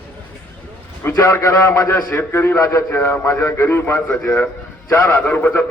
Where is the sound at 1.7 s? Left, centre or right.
Left.